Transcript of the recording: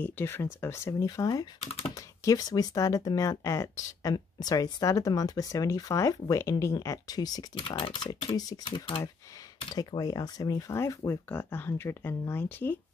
Difference of 75. Gifts, we started the amount at, started the month with 75. We're ending at 265. So 265, take away our 75, we've got 190.